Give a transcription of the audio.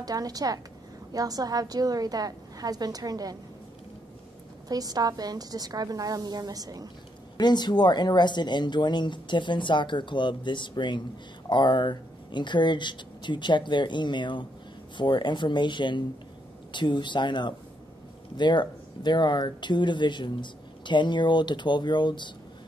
Down to check. We also have jewelry that has been turned in. Please stop in to describe an item you're missing. Students who are interested in joining Tiffin Soccer Club this spring are encouraged to check their email for information to sign up. There are two divisions, 10-year-old to 12-year-olds.